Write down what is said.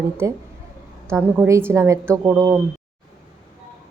বাড়িতে। তো আমি ঘরেই ছিলাম, এত গরম।